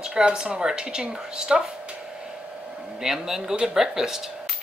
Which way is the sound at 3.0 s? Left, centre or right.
Centre.